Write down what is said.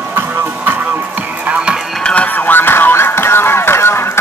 Crew, crew. I'm in the club, so I'm gonna do.